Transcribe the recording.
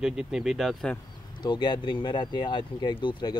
जो जितनी भी डक्स हैं तो गैदरिंग में रहती है, I think एक दूसरे के।